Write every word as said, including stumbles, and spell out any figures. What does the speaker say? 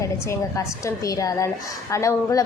கிடைச்சா எங்கள் கஷ்டம் தீராதான்னு. ஆனால் உங்களை.